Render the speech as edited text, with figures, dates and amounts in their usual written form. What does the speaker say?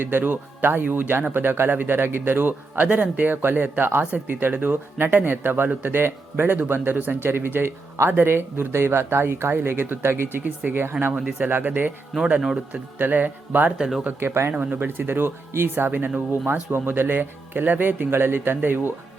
ಇದ್ದರು. ತಾಯಿಯು ಜಾನಪದ ಕಲಾವಿದರಾಗಿದ್ದರು. ಅದರಂತೆ ಕಲೆಯತ್ತ ಆಸಕ್ತಿ ತಳೆದು ನಟನೆಯತ್ತ ವಾಲುತ್ತದೆ. ಬೆಳೆದು ಬಂದರು ಸಂಚಾರಿ ವಿಜಯ್. ಆದರೆ ದುರ್ದೈವ, ತಾಯಿ ಕಾಯಿಲೆಗೆ ತುತ್ತಾಗಿ ಚಿಕಿತ್ಸೆಗೆ ಹಣ ಹೊಂದಿಸಲಾಗದೆ ನೋಡ ನೋಡುತ್ತಲೇ ಭಾರತ ಲೋಕಕ್ಕೆ ಪಯಣವನ್ನು ಬೆಳೆಸಿದರು. ಈ ಸಾವಿನ ನೋವು ಮಾಸುವ ಮೊದಲೇ ಕೆಲವೇ ತಿಂಗಳಲ್ಲಿ ತಂದೆಯು.